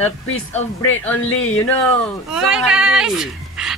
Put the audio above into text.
A piece of bread only. So Oh my gosh.